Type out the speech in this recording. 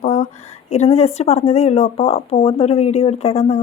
അപ്പോൾ ഇരുന്ന് ജസ്റ്റ് പറഞ്ഞതേ ഉള്ളൂ. അപ്പോൾ പോകുന്നൊരു വീഡിയോ എടുത്തേക്കാമെന്ന്.